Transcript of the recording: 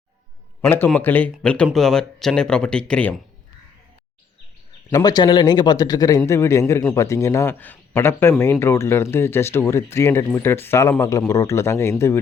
வணக்கம் மக்களே, welcome to our Chennai property கிரியம். நம்ம சேனலில் நீங்கள் பார்த்துட்டு இருக்கிற இந்த வீடு எங்கே இருக்குன்னு பார்த்தீங்கன்னா, படப்பை மெயின் ரோட்லேருந்து ஜஸ்ட் ஒரு 300 மீட்டர் சாலமங்கலம் ரோட்டில் தாங்க இந்த வீடு.